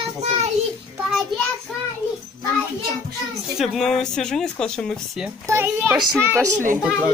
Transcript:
Поехали, поехали, поехали. Степ, ну Сержуня сказал, что мы все. Пошли, пошли.